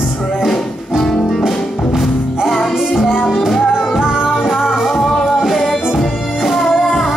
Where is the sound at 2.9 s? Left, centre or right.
Centre.